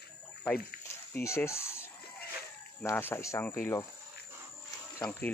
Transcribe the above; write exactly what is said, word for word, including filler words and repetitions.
Five pieces. Nasa isang kilo. Isang kilo.